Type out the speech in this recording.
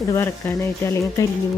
ഇത് വറക്കാനായിട്ട്, അല്ലെങ്കിൽ കരിഞ്ഞു.